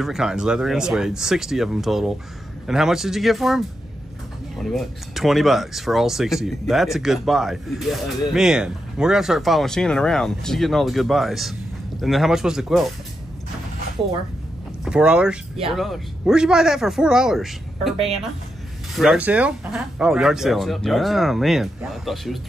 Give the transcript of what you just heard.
Different kinds, leather and suede, 60 of them total. And how much did you get for them? 20 bucks. 20 bucks for all 60. That's a good buy. Yeah, it is. Man, we're gonna start following Shannon around. She's getting all the good buys. And then how much was the quilt? 4. $4? Yeah. $4. Where'd you buy that for $4? Urbana. Yard sale? Uh-huh. Oh, yard sale. Yard sale. Oh, man. Yeah. I thought she was.